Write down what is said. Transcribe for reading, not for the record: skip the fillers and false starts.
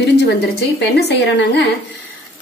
பிரிஞ்சு வந்துருச்சு. இப்ப என்ன செய்யறேன்னாங்க,